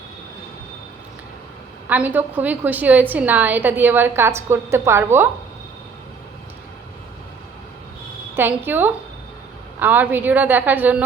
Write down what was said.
আমি তো খুবই খুশি হয়েছি, না এটা দিয়ে এবার কাজ করতে পারবো। Thank you আমার ভিডিওটা দেখার জন্য।